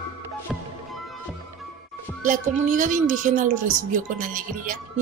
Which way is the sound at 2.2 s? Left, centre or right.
Right.